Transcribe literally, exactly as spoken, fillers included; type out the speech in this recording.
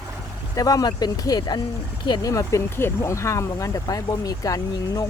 แต่ว่ามันเป็นเขตอันเขตนี้มันเป็นเขตห่วงห้ามว่างั้นแต่ไปบ่มีการยิงนก